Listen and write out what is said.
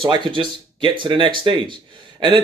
So I could just get to the next stage. And then